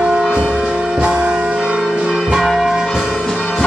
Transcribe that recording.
(no speech)